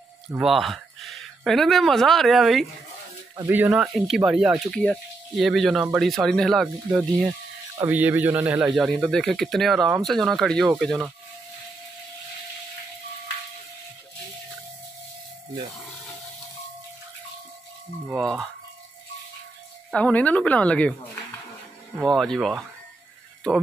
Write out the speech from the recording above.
वाह, इन्हें तो मज़ा आ रहा है भाई। अभी जो ना इनकी बारी आ चुकी है, ये भी जो ना बड़ी सारी नहला दी हैं, अभी ये भी जो ना नहलाई जा रही हैं। तो देखें कितने आराम से जो ना खड़ी हो के जो ना। वाह, हुण इन्हां नूं पिलान लगे हो। वाह जी वाह। तो।